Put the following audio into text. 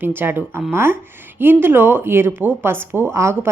చూపించాడు. అమ్మా, ఇందులో ఎరుపు, పసుపు, ఆకుపచ్చ.